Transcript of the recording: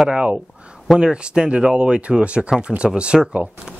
Cut out when they're extended all the way to a circumference of a circle.